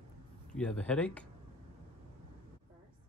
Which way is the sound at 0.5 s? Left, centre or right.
Centre.